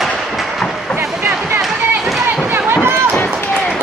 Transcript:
Go, go, go, go get it, go get it, go, go.